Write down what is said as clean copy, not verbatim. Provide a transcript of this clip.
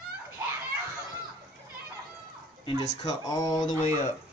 And just cut all the way up.